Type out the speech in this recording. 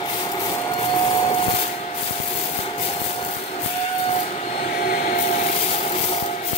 (no speech)